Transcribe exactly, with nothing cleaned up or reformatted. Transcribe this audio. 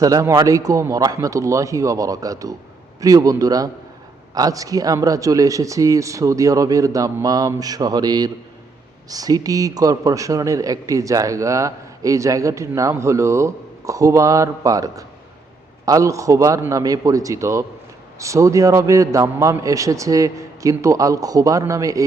আসসালামু আলাইকুম রহমতুল্লাহি ওবরাকাতু। প্রিয় বন্ধুরা, আজকে আমরা চলে এসেছি সৌদি আরবের দাম্মাম শহরের সিটি কর্পোরেশনের একটি জায়গা। এই জায়গাটির নাম হলো খোবার পার্ক, আল খোবার নামে পরিচিত। সৌদি আরবের দাম্মাম এসেছে, কিন্তু আল খোবার নামে এই।